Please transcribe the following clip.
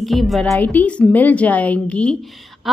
की वैरायटीज़ मिल जाएंगी।